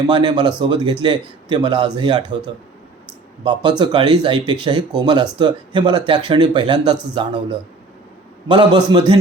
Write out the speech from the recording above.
प्रेमाने मला सोबत घेतले ते मला आजही आठवतं. बापाचं काळीज आईपेक्षाही कोमल असतं हे मला त्या क्षणी पहिल्यांदाच जाणवलं. मला बसमध्ये.